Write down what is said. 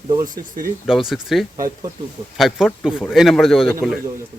663 663 5424। 5424, এই নাম্বারে যোগাযোগ করলে। যোগাযোগ।